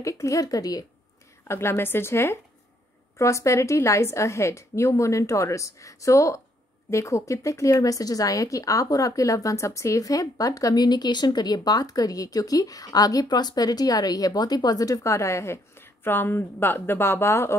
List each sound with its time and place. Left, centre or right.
0.0 s speech: left
1.5 s a woman's voice: left